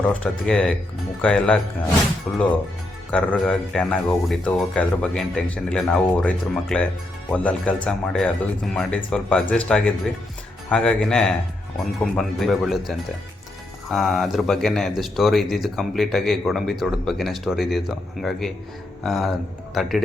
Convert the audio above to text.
ಬರೋಷ್ಟೊತ್ತಿಗೆ ಮುಖ ಎಲ್ಲ full ಕರ್ರಗಾಗಿ ಟ್ಯಾನಾಗಿ ಹೋಗ್ಬಿಟ್ಟಿತ್ತು. Okay, ಅದ್ರ ಬಗ್ಗೆ ಏನು ಟೆನ್ಷನ್ ಇಲ್ಲ. ನಾವು ರೈತರ ಮಕ್ಕಳೇ, ಹೊಲ್ದಲ್ಲಿ ಕೆಲಸ ಮಾಡಿ ಅದು ಇದು ಮಾಡಿ ಸ್ವಲ್ಪ ಅಡ್ಜಸ್ಟ್ ಆಗಿದ್ವಿ. ಹಾಗಾಗಿನೇ ಹೊಂದ್ಕೊಂಡು ಬಂದ್ವಿ. ಬೀಳುತ್ತೆ ಅಂತೆ. ಅದ್ರ ಬಗ್ಗೆನೇ ಅದು ಸ್ಟೋರಿ ಇದ್ದಿದ್ದು. ಕಂಪ್ಲೀಟಾಗಿ ಗೋಡಂಬಿ ತೋಟದ ಬಗ್ಗೆನೇ ಸ್ಟೋರಿ ಇದ್ದಿದ್ದು. ಹಾಗಾಗಿ 30.